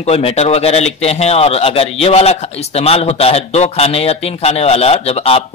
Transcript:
कोई मैटर वगैरह लिखते हैं। और अगर ये वाला इस्तेमाल होता है 2 खाने या 3 खाने वाला, जब आप।